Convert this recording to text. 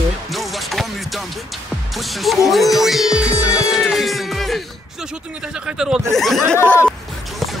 No rush, go on, move dumb. Pushing, so move dumb. Peace and love, send to peace and love. Shunda shotimga tashlab qaytarib oldim.